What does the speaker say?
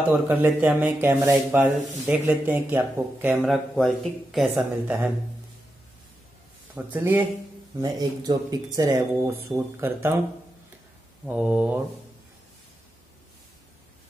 और कर लेते हैं, हमें कैमरा एक बार देख लेते हैं कि आपको कैमरा क्वालिटी कैसा मिलता है। तो चलिए मैं एक जो पिक्चर है वो शूट करता हूँ और।